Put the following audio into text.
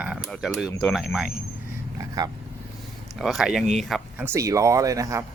เราจะลืมตัวไหนไหม นะครับ แล้วก็ไขอย่างนี้ครับ ทั้ง 4 ล้อเลยนะครับ